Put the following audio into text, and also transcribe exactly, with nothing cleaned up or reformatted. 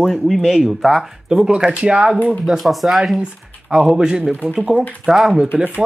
O e-mail, tá? Então eu vou colocar Thiago das Passagens arroba gmail ponto com, tá? O meu telefone.